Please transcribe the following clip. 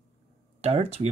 Darts, we